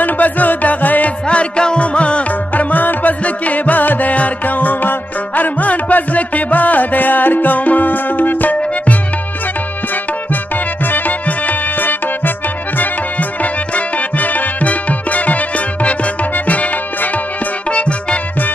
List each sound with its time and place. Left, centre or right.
0.0 s music: left
1.2 s music: left
2.7 s music: left
10.9 s music: left